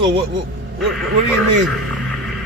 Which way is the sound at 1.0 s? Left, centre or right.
Centre.